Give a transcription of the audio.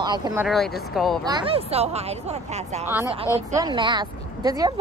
I can literally just go over. Why am I so high? I just want to pass out. It's the mask. Does your